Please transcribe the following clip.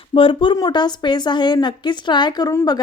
भरपूर मोठा स्पेस आहे, नक्कीच ट्राय करून बघा.